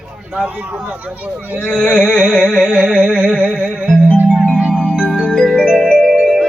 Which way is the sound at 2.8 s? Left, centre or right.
Right.